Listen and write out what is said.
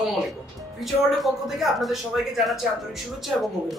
আসসালামু আলাইকুম। ফিউচার ওয়ার্ল্ডের পক্ষ থেকে আপনাদের সবাইকে জানাচ্ছি আন্তরিক শুভেচ্ছা এবং অভিনন্দন।